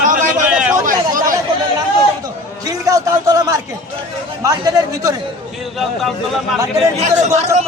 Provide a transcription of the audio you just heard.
কোন জায়গায়? জায়গা করবেন, নাম কইতে হবে তো। খিলগাঁও তালতলা মার্কেট, মার্কেটের ভিতরে, মার্কেটের ভিতরে। গোলচক্কর।